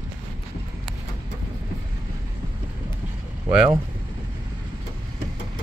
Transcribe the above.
Well,